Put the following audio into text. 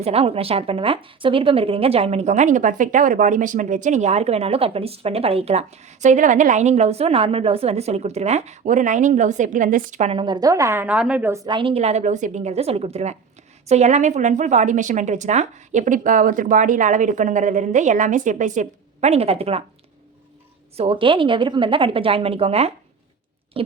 எல்லாம் உங்களுக்கு நான் ஷேர் பண்ணுவேன். ஸோ விருப்பம் இருக்கிறீங்க ஜாயின் பண்ணிக்கோங்க. நீங்கள் பர்ஃபெக்டாக ஒரு பாடி மெஷர்மெண்ட் வச்சு நீங்கள் யாருக்கு வேணாலும் கட் பண்ணி ஸ்டிச் பண்ணி பழகிக்கலாம். ஸோ இதில் வந்து லைனிங் ப்ளவுஸும் நார்மல் ப்ளவுஸும் வந்து சொல்லி கொடுத்துருவேன். ஒரு லைனிங் ப்ளவுஸ் எப்படி வந்து ஸ்டிச் பண்ணணுங்கிறதோ, normal blouse lining இல்லாத ப்ளவுஸ் எப்படிங்கிறதோ சொல்லி கொடுத்துருவேன். ஸோ எல்லாமே full and full body measurement வச்சு தான் எப்படி ஒருத்தருக்கு பாடியில் அளவு எடுக்கணுங்கிறதுலேருந்து எல்லாமே ஸ்டெப் பை ஸ்டெப்பாக நீங்கள் கற்றுக்கலாம். ஸோ ஓகே, நீங்கள் விருப்பம் இருந்தால் கண்டிப்பாக ஜாயின் பண்ணிக்கோங்க.